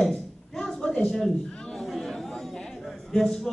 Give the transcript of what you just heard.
That's what they cherish. The.